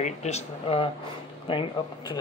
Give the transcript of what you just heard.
This thing up to the